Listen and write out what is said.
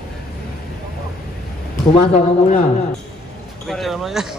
Pumasok ang una. Picture mo.